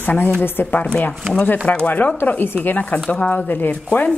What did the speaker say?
Están haciendo este par, vea, uno se tragó al otro y siguen acá antojados de leer cuentos.